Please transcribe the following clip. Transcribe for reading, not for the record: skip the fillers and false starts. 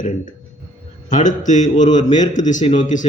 2. அடுத்து ஒருவர் மேற்கு திசை நோக்கி.